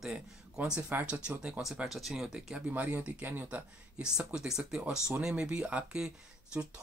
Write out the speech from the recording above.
हैं, कौन से फैट्स अच्छे होते हैं, कौन से फैट्स अच्छे नहीं होते, क्या बीमारियां होती, क्या नहीं होता, ये सब कुछ देख सकते हैं। और सोने में भी आपके जो